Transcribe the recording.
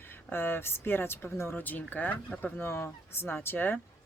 Wspierać pewną rodzinkę, na pewno znacie.